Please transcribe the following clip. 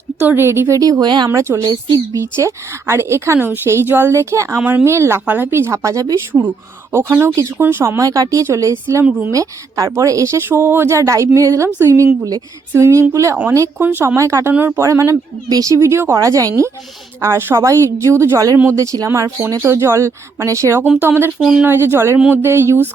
তো রেডি ফেডি হয়ে আমরা চলে এসেছি বিচে। আর এখানেও সেই জল দেখে আমার মেয়ের লাফালাফি ঝাপাঝাপি শুরু। ওখানেও কিছুক্ষণ সময় কাটিয়ে চলে এসেছিলাম রুমে। তারপরে এসে সোজা ডাইভ মেরে দিলাম সুইমিং পুলে। সুইমিং পুলে অনেকক্ষণ সময় কাটানোর পরে, মানে বেশি ভিডিও করা যায়নি, আর সবাই যেহেতু জলের মধ্যে ছিলাম, আর ফোনে তো জল মানে সেরকম তো আমাদের ফোন নয় যে জলের মধ্যে ইউজ।